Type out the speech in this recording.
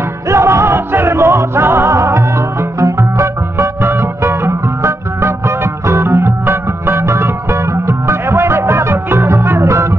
La más hermosa. ¡Qué buena está la polquita, compadre!